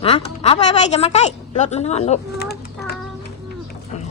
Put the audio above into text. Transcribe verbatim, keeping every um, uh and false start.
ฮะเอาไปไปอย่ามาใกล้รถมันห่อนลูก